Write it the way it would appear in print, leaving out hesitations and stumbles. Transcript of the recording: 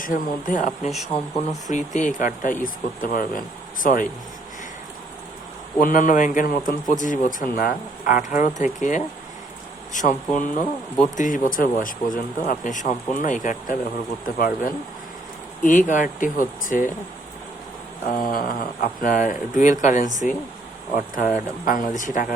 মধ্যে আপনি সম্পূর্ণ ফ্রিতে এই কার্ডটা ইউজ করতে পারবেন। সরি, অন্যান্য ব্যাংকের মতন 25 বছর না, 18 থেকে সম্পূর্ণ 32 বছর বয়স পর্যন্ত আপনি সম্পূর্ণ এই কার্ডটা ব্যবহার করতে পারবেন। এই কার্ডটি হচ্ছে আপনার ডুয়েল কারেন্সি, অর্থাৎ বাংলাদেশি টাকা।